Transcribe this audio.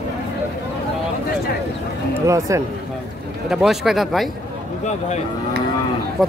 ভালো আছেন? এটা বয়স কয় দাঁত ভাই? কত?